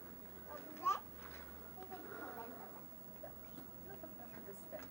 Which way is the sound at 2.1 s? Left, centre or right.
Centre.